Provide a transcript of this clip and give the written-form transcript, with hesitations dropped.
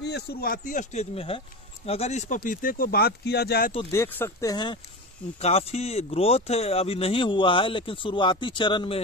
ये शुरुआती स्टेज में है। अगर इस पपीते को बात किया जाए तो देख सकते हैं काफी ग्रोथ अभी नहीं हुआ है, लेकिन शुरुआती चरण में।